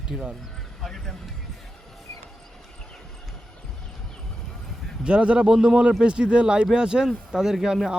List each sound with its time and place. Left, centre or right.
0.1 s speech: centre
5.0 s speech: right